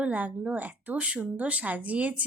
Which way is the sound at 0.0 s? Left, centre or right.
Right.